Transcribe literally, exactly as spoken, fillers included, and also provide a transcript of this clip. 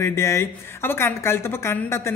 റെഡിയായി. അപ്പോൾ കലത്തപ്പം കണ്ടാൽ തന്നെ.